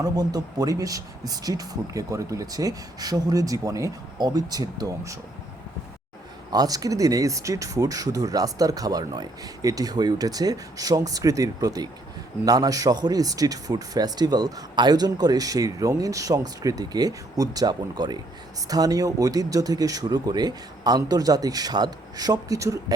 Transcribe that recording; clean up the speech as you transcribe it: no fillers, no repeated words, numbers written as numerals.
প্রাণবন্ত পরিবেশ স্ট্রিট ফুডকে করে তুলেছে শহুরে জীবনে অবিচ্ছেদ্য অংশ। আজকের দিনে স্ট্রিট ফুড শুধু রাস্তার খাবার নয়, এটি হয়ে উঠেছে সংস্কৃতির প্রতীক। নানা শহরে street food festival আয়োজন করে সেই রঙিন সংস্কৃতিকে উদযাপন করে। স্থানীয় ঐতিহ্য থেকে শুরু করে আন্তর্জাতিক স্বাদ, সব কিছুর।